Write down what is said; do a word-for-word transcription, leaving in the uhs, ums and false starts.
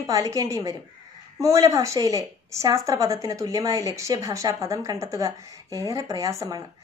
പാലിക്കേണ്ടിയും വരും. മൂലഭാഷയിലെ ശാസ്ത്രപദത്തിന് തുല്യമായ ലക്ഷ്യഭാഷാ പദം കണ്ടെത്തുക ഏറെ പ്രയാസമാണ്.